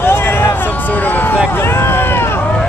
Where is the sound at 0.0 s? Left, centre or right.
Left.